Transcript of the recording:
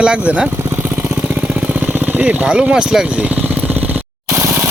লাগছে না? এই ভালো মাছ লাগছে।